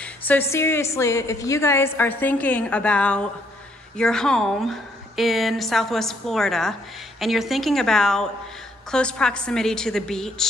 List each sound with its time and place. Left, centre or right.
0.0 s a woman's voice: centre